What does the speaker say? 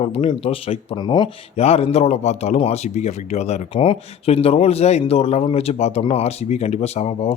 பண்ணி இன்னொருத்தர் ஸ்ட்ரைக் பண்ணணும். யார் எந்த ரோலை பார்த்தாலும் ஆர்சிபிக்கு எஃபெக்டிவாக தான் இருக்கும். ஸோ இந்த ரோல்ஸை இந்த ஒரு 11 வச்சு பார்த்தோம்னா ஆர்சிபி கண்டிப்பாக செம பவர்.